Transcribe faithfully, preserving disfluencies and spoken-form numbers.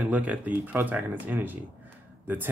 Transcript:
And look at the protagonist energy. The